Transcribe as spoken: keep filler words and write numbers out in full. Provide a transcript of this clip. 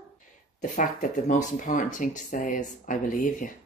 The fact that the most important thing to say is, I believe you.